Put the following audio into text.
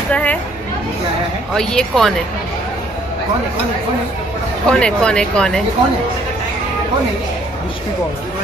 है और ये कौन है? कौन है, कौन है, कौन है, कौन है, कौन है, कौन है, कौन है, कौन है?